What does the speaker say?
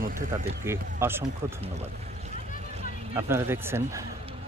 মধ্যে তাদেরকে অসংখ্য ধন্যবাদ। আপনারা দেখছেন।